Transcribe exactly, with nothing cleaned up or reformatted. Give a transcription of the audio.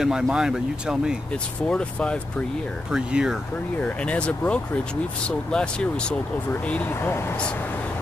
In my mind, but you tell me. It's four to five per year. Per year. Per year. And as a brokerage, we've sold, last year we sold over eighty homes.